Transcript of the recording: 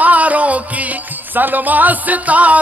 की, सलमा सितारों।